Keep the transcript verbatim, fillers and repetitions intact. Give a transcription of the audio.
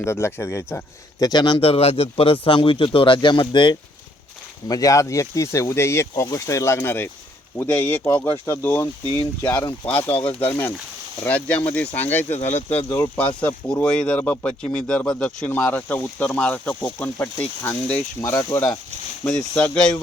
अंदाज लक्षात घ्यायचा. त्याच्यानंतर राज्यात परत सांगू इच्छितो, राज्यामध्ये म्हणजे आज एकतीस आहे, उद्या एक ऑगस्ट लागणार आहे. उद्या एक ऑगस्ट, दोन, तीन, चार आणि पाच ऑगस्ट दरम्यान राज्यामध्ये सांगायचं झालं तर जवळपास पूर्व विदर्भ, पश्चिम विदर्भ, दक्षिण महाराष्ट्र, उत्तर महाराष्ट्र, कोकणपट्टी, खानदेश, मराठवाडा म्हणजे सगळ्या.